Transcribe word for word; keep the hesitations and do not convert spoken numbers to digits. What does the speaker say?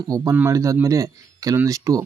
Open ಮಾಡಿದಾದ್ಮೇಲೆ ಕೆಲವೊಂದಿಷ್ಟು.